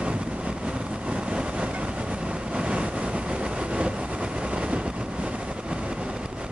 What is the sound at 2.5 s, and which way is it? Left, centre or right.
Vehicle, right.